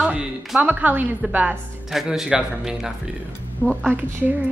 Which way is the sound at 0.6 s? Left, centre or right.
Right.